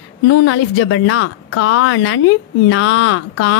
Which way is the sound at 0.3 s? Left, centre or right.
Left.